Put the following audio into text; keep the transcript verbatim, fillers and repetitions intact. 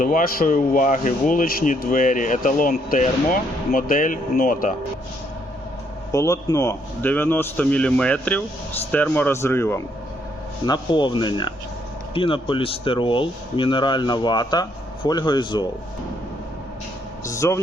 До вашої уваги вуличні двері Еталон Термо, модель Нота. Полотно дев'яносто міліметрів з терморозривом. Наповнення: пінополістирол, мінеральна вата, фольгоізол. З